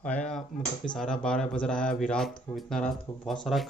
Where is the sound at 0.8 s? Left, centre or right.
Centre.